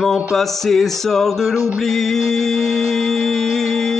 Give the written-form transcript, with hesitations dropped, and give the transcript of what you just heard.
Passé sort de l'oubli.